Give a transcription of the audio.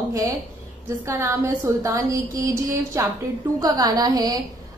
है जिसका नाम है सुल्तान। ये KGF chapter 2 का गाना है।